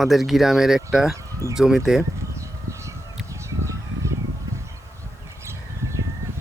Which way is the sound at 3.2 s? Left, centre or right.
Right.